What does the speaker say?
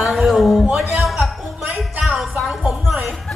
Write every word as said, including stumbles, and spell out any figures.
ฟังอยู่ หัวเดียวกับกูไหมเจ้าฟังผมหน่อย